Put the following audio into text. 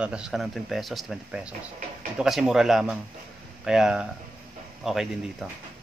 Gagastos ka ng 10 pesos, 20 pesos. Dito kasi mura lamang. Kaya okay din dito.